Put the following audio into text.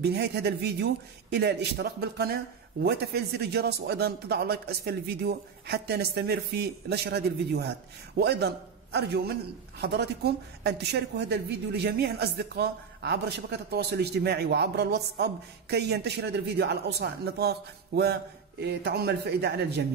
بنهاية هذا الفيديو إلى الاشتراك بالقناة وتفعيل زر الجرس، وأيضا تضعوا لايك أسفل الفيديو حتى نستمر في نشر هذه الفيديوهات. وأيضا أرجو من حضراتكم أن تشاركوا هذا الفيديو لجميع الأصدقاء عبر شبكة التواصل الاجتماعي وعبر الواتساب كي ينتشر هذا الفيديو على أوسع نطاق وتعم الفائدة على الجميع.